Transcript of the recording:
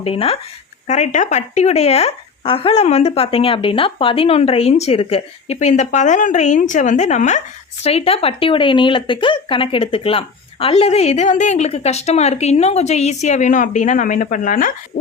அப்படின்னா கரெக்டாக பட்டியுடைய அகலம் வந்து பார்த்தீங்க அப்படின்னா 11.5 இன்ச் இருக்குது. இப்போ இந்த 11.5 இன்ச்சை வந்து நம்ம ஸ்ட்ரைட்டாக பட்டியுடைய நீளத்துக்கு கணக்கெடுத்துக்கலாம். அல்லது இது வந்து எங்களுக்கு கஷ்டமாக இருக்குது, இன்னும் கொஞ்சம் ஈஸியாக வேணும் அப்படின்னா நம்ம என்ன பண்ணலான்னா,